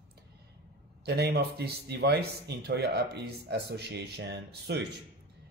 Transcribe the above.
The name of this device in Tuya app is Association Switch.